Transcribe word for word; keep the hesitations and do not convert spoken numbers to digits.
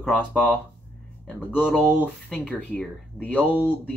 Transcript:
Crossball, and the good old thinker here. The old, the